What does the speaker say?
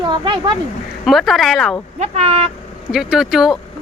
ออกได้บ่นี่ เมื่อเท่าใดเรา อย่าปาก อยู่จุจุ